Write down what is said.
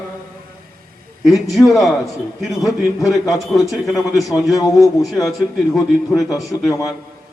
এনজিওরা আছে, দীর্ঘদিন ধরে কাজ করেছে। এখানে আমাদের সঞ্জয় বাবু বসে আছেন, দীর্ঘদিন ধরে তার সাথে আমার